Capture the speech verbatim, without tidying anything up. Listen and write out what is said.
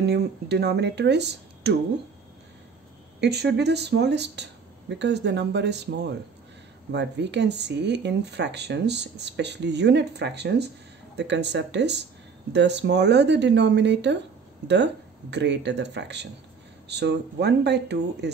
Denominator is two. It should be the smallest because the number is small. But we can see in fractions, especially unit fractions, the concept is the smaller the denominator, the greater the fraction. So one by two is